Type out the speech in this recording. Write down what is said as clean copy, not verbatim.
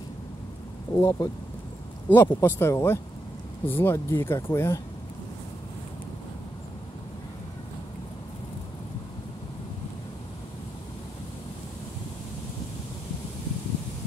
Лапу поставил, а? Злодей какой, а?